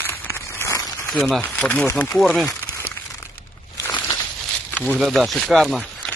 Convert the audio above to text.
Все на подножному кормі. Виглядає шикарно.